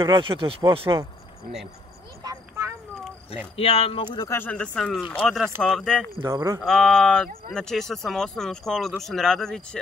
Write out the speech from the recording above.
Vraćate s posla? Ne. Ne. Ja mogu da kažem da sam odrasla ovde. Dobro. Znači, išla sam u osnovnu školu Dušan Radović.